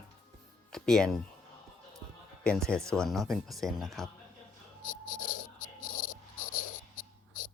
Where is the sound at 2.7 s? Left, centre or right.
Centre.